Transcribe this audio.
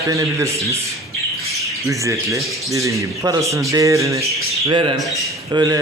Sahiplenebilirsiniz. Ücretli. Dediğim gibi parasını, değerini veren öyle.